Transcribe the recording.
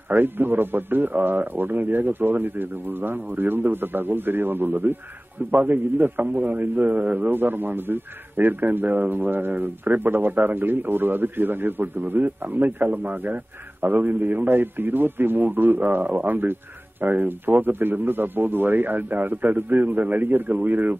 அழைத்து வரப்பட்டு உடனடியாக சோதனை செய்தபோதுதான் அவர் இறந்துவிட்ட தகவல் தெரிய வந்துள்ளது. குறிப்பாக இந்த விவகாரமானது ஏற்கனவே இந்த திரைப்பட வட்டாரங்களில் ஒரு அதிர்ச்சியை தான் ஏற்படுத்தியுள்ளது. அண்மை காலமாக, அதாவது இந்த 2023 ஆண்டு துவக்கத்திலிருந்து தற்போது வரை அடுத்தடுத்து இந்த நடிகர்கள் உயிரிழப்பு.